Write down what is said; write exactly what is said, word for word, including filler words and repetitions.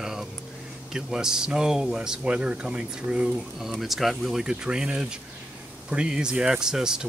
Um, get less snow, less weather coming through. Um, it's got really good drainage, pretty easy access to